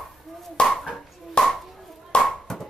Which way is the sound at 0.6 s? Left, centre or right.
Left.